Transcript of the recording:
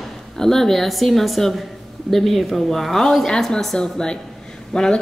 I love it. I see myself living here for a while. I always ask myself, like, when I look